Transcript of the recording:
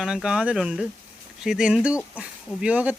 കാണാൻ കാതലുണ്ട്. പക്ഷെ ഇത് എന്ത് ഉപയോഗ.